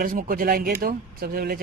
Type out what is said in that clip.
Smoke को जलाएंगे तो सबसे पहले।